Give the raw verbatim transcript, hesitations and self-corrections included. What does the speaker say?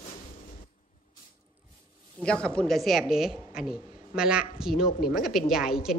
กินกับข้าวปุ้นก็แซ่บเด้อันนี้มะระขี้นกนี่มันก็เป็นยาอีกชนิด